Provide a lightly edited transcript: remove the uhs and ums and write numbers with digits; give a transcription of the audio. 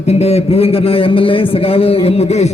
പ്രിയങ്കരനായ MLA സഖാവ് M Mukesh.